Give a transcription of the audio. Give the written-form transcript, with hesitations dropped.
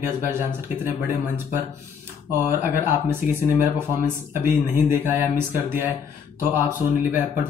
India's best dancer के इतने बड़े मंच पर। और अगर आप में से किसी ने मेरा परफॉर्मेंस अभी नहीं देखा या मिस कर दिया है तो आप सोनी लिव ऐप पर।